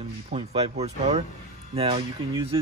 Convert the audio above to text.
70.5 horsepower. Now you can use this.